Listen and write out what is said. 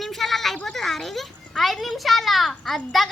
నిమిషాలలో అయిపోతుందా అరే ఇది? 5 నిమిషాల? అర్ధ.